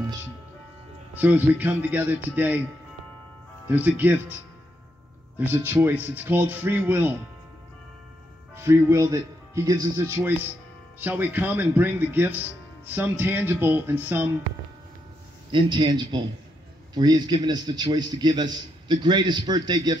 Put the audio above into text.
So as we come together today, there's a gift. There's a choice. It's called free will. Free will that He gives us a choice. Shall we come and bring the gifts, some tangible and some intangible? For He has given us the choice to give us the greatest birthday gift.